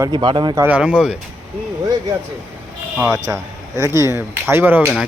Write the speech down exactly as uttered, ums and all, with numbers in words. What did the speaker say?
আর কি বাটামের কাজ আরম্ভ হবে? হুম, হয়ে গেছে। ও আচ্ছা, এটা কি ফাইবার হবে না?